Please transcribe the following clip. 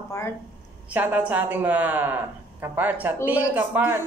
Kapart. Shoutout sa ating mga kapart, sa Team Kapart.